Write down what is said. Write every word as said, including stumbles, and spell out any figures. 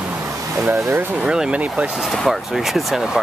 And uh, there isn't really many places to park, so you're just gonna park.